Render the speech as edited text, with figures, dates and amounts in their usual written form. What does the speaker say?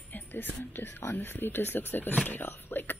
And this one just honestly just looks like a straight off like.